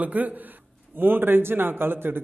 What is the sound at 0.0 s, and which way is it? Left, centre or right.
A man's voice, right.